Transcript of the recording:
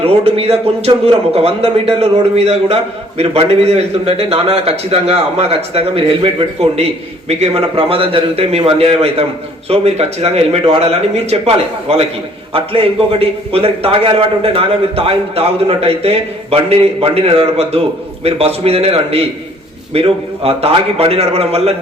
Road మీద కొంచెం దూరం ఒక 100 మీటర్ల రోడ్డు మీద కూడా మీరు బండి మీద వెళ్తుంటే నాన్న ఖచ్చితంగా, అమ్మ ఖచ్చితంగా మీరు హెల్మెట్ పెట్టుకోండి, మీకు ఏమైనా ప్రమాదం జరిగితే మేము అన్యాయం అవుతాం, సో మీరు ఖచ్చితంగా హెల్మెట్ వాడాలని మీరు చెప్పాలి వాళ్ళకి. అట్లే ఇంకొకటి, కొందరికి తాగే అలవాటు ఉంటే నాన్న మీరు తాగుతున్నట్టయితే బండిని నడపద్దు, మీరు బస్సు మీదనే రండి, మీరు తాగి బండి నడపడం వల్ల.